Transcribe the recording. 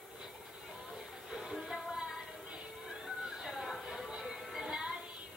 No, I don't need to show the truth and not even.